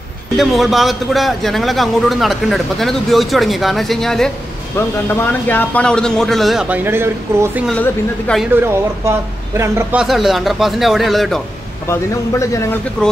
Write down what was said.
ഇതിന്റെ മുകൾ ഭാഗത്ത് കൂടെ ജനങ്ങളൊക്കെ അങ്ങോട്ടും ഇങ്ങോട്ടും നടക്കുന്നുണ്ട്. ഇപ്പം തന്നെ ഇത് ഉപയോഗിച്ച് തുടങ്ങി. കാരണം വെച്ച് കഴിഞ്ഞാൽ ഇപ്പം കണ്ടമാനം ഗ്യാപ്പാണ് അവിടെ നിന്ന് ഇങ്ങോട്ടുള്ളത്. അപ്പം അതിന്റെ ഇടയിൽ അവർക്ക് ക്രോസിംഗ് ഉള്ളത്. പിന്നെ ഇത് കഴിഞ്ഞിട്ട് ഒരു ഓവർപാസ്, ഒരു അണ്ടർപാസ് ഉള്ളത്, അണ്ടർപാസിന്റെ അവിടെ ഉള്ളത് കേട്ടോ. അപ്പോൾ അതിന് മുമ്പുള്ള ജനങ്ങൾക്ക് ക്രോസ്.